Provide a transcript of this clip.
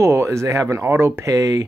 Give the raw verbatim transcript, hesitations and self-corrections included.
Cool is they have an auto pay.